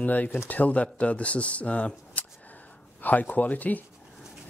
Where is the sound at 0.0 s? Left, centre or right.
Left.